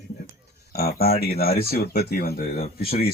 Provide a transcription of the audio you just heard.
பேடி, இந்த அரிசி உற்பத்தி வந்து ஃபிஷரிஸ்.